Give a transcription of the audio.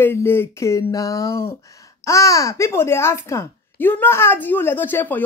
Leke now. Ah, people dey ask am, you no add Yul Edochie for your.